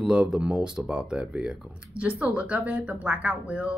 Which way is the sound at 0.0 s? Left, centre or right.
Centre.